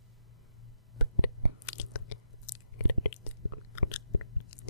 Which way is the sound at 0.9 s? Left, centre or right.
Left.